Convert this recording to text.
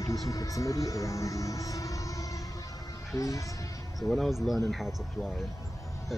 Reducing proximity around these trees. So when I was learning how to fly,